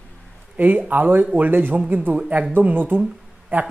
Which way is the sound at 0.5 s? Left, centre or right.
Right.